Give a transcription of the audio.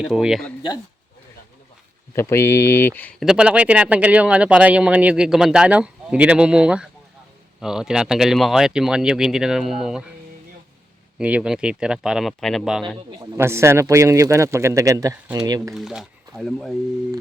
Kuya. Ito pala kuya, tinatanggal yung ano para yung mga niyog gumanda, ano? Hindi na mumunga. Oo, tinatanggal yung mga kuya at yung mga niyog hindi na namumunga. Niyog ang titira para mapakinabangan. Mas ano po yung niyog ano, at maganda-ganda ang niyog. Maganda. Alam mo ay.